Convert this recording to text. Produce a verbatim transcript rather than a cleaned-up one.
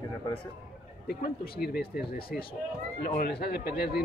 Reaparecer. ¿De cuánto sirve este receso? ¿O les hace perder ritmo?